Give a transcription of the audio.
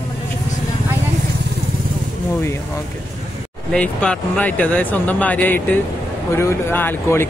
Decision അതിനനുസരിച്ച് move ചെയ്യും. Okay. Life പാർട്ട്ണറായിട്ട്, അതായത് സ്വന്തം ഭാര്യയായിട്ട് ഒരു ആൽക്കഹോളിക്.